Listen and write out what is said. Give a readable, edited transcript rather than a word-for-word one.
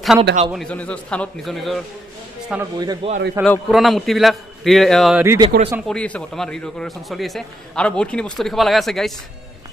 স্থানত দেখা পাব, নিজৰ নিজৰ স্থানত, নিজৰ নিজৰ স্থানত বহি থাকিব। আৰু এইফালে পুৰণা মূৰ্তিবিলাক ৰিডেকৰেশ্যন কৰি আছে, বৰ্তমান ৰিডেকৰেশ্যন চলি আছে। আৰু বহুতখিনি বস্তু দেখাব লগা আছে গাইজ।